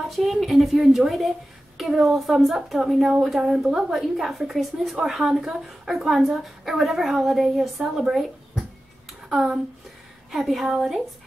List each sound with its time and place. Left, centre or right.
0.1 s a woman's voice: centre
10.3 s a woman's voice: centre